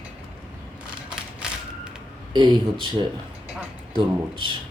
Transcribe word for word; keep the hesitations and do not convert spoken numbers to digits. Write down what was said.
এই হচ্ছে তরমুজ।